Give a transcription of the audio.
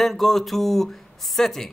Then go to setting.